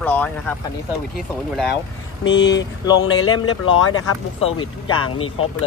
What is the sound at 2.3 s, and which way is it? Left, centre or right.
Speech, left.